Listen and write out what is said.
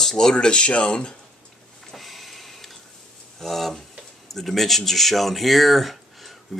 Loaded as shown. The dimensions are shown here. We've